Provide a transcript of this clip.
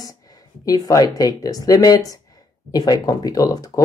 If I take this limit, if I compute all of the